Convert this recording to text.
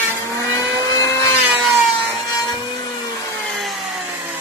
(no speech)